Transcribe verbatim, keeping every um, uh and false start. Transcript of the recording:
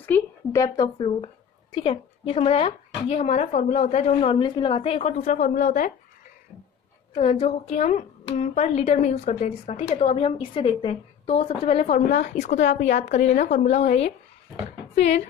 उसकी depth of fluid, ठीक है। ये समझ आया? ये हमारा फार्मूला होता है जो हम नॉर्मली इसमें लगाते हैं। एक और दूसरा फार्मूला होता है जो कि हम पर लीटर में यूज़ करते हैं जिसका, ठीक है। तो अभी हम इससे देखते हैं। तो सबसे पहले फार्मूला, इसको तो आप याद कर ही लेना, फार्मूला है ये। फिर।